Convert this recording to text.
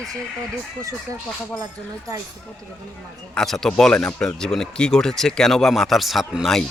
তো দুঃখ সুখের কথা বলার জন্যই তো আইছি প্রতিবেদনের মাঝে। আচ্ছা, তো বলেন আপনার জীবনে কি ঘটেছে, কেন বা মাথার ছাদ নাই?